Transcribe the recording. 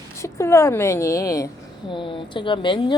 시클라멘이 제가 몇 년